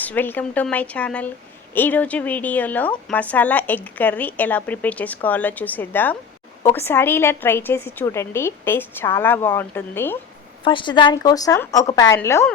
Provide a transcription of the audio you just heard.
Welcome to my channel. ఈరోజు వీడియోలో masala egg curry ఎలా ప్రిపేర్ చేసుకోవాలో చూసేద్దాం. ఒకసారి ఇలా ట్రై చేసి చూడండి, టేస్ట్ చాలా బాగుంటుంది. ఫస్ట్ దానికోసం ఒక ప్యాన్లో